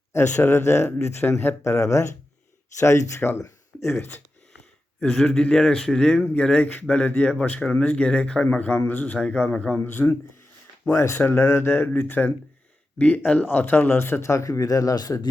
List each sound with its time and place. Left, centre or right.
0.1 s speech: left
4.9 s a man's voice: centre
9.1 s speech: centre; by 10.1 s left
10.9 s speech: left